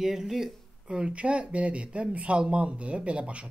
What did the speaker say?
Yerli ölkə belə deyək də müsəlmandır, belə başa.